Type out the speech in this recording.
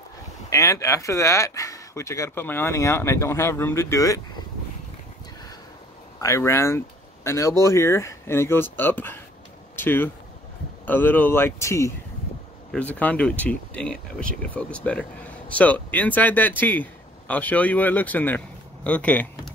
And after that, which I got to put my awning out and I don't have room to do it, I ran an elbow here and it goes up to a little like T. Here's a conduit T. Dang it, I wish I could focus better. So inside that T, I'll show you what it looks in there. Okay.